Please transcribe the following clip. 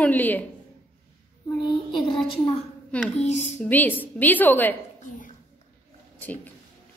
ढूंढ लिए? मैंने एक रचना। 20 20 हो गए, ठीक।